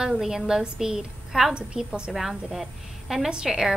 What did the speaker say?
Slowly and low speed. Crowds of people surrounded it, and Mr.